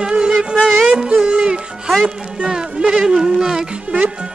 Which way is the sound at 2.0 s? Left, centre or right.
Right.